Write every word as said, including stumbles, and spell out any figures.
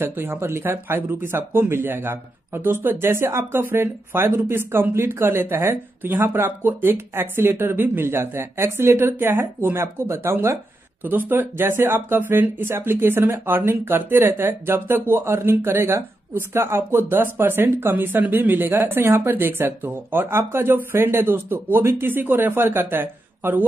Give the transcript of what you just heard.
तो यहाँ पर लिखा है फाइव रुपीज आपको मिल जाएगा। और दोस्तों जैसे आपका friend five rupees complete कर लेता है तो यहाँ पर आपको एक एक्सीलेटर भी मिल जाता है। एक्सीलेटर क्या है वो मैं आपको बताऊंगा। तो दोस्तों जैसे आपका फ्रेंड इस एप्लीकेशन में अर्निंग करते रहता है, जब तक वो अर्निंग करेगा उसका आपको दस परसेंट कमीशन भी मिलेगा, ऐसे यहाँ पर देख सकते हो। और आपका जो फ्रेंड है दोस्तों वो भी किसी को रेफर करता है और वो।